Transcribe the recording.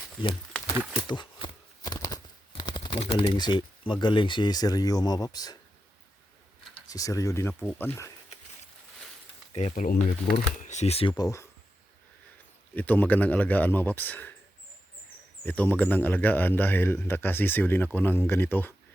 Yan, ito. Magaling si Sergio, mga paps. Si Sergio Dinapuan. Kaya pala umibor, sisiw pa oh. Ito magandang alagaan, mga paps. Ito magandang alagaan dahil nakasisiw din ako ng ganito.